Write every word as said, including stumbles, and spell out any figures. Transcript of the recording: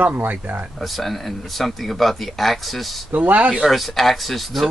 Something like that. Uh, and, and something about the axis, The last, the Earth's axis. The